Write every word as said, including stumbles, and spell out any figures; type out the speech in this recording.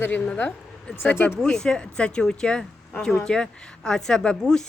Федорівна, да? Це тітки? Бабуся, це тьотя, Ага. тьотя, а це бабуся.